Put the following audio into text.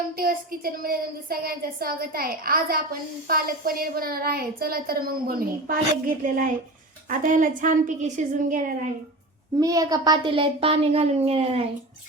MTS किचनमध्ये तुमचं सगळ्यांचं स्वागत आहे. आज आपण पालक पनीर बनवणार आहे. चला तर मग बनवूया. मी पालक घेतलेला आहे. आता ह्याला छानपैकी शिजून घेणार आहे. मी एका पातेल्यात पाणी घालून घेणार आहे.